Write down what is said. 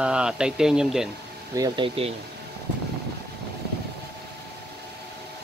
Titanium din. Real titanium.